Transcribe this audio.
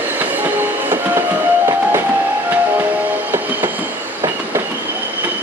(no speech)